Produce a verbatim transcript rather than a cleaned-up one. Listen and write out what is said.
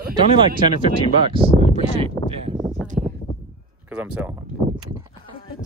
They're only like ten or fifteen bucks. They're pretty cheap. Yeah. Because I'm selling them.